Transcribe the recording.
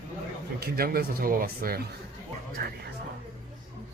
좀 긴장돼서 적어봤어요. 자리에서.